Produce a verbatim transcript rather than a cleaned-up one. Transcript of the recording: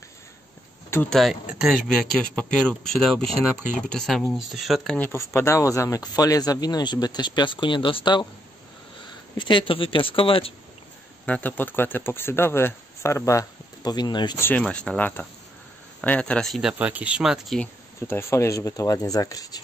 Tutaj też by jakiegoś papieru przydałoby się napchać, żeby czasami nic do środka nie powpadało. Zamek folię zawinąć, żeby też piasku nie dostał. I wtedy to wypiaskować. Na to podkład epoksydowy, farba, to powinno już trzymać na lata. A ja teraz idę po jakieś szmatki, tutaj folię, żeby to ładnie zakryć.